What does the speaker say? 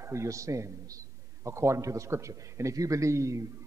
For your sins, according to the scripture. And if you believe